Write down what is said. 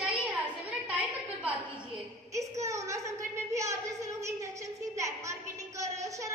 जाइए यहाँ से, मेरा टाइम मत बर्बाद कीजिए। इस कोरोना संकट में भी आप जैसे लोग इंजेक्शन की ब्लैक मार्केटिंग कर रहे हो, शर्म।